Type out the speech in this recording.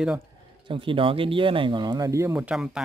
thôi. Trong khi đó cái đĩa này của nó là đĩa 180.